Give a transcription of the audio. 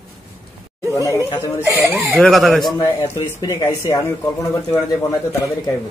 বন্যা কাঁচামরিচ খাবে। জোরে কথা কইছে। বন্যা এত স্পিডে খাইছে, আমি কল্পনা করতে পারি যে বন্যা এত তাড়াতাড়ি খাইবো।